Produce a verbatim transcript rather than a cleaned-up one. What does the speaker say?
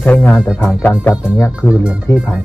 ใช้งานแต่ผ่านการจับอย่างเงี้ยคือเหรียญที่ผ่าน